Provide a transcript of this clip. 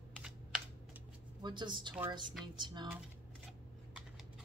What does Taurus need to know?